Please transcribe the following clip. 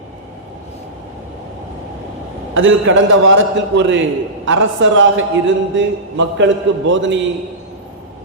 அதில் கடந்த வாரத்தில் ஒரு அரசராக இருந்து மக்களுக்கு போதனையை